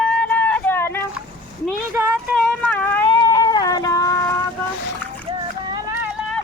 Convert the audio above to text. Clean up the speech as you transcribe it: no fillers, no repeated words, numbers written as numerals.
जन मी जाते माहेराला ग.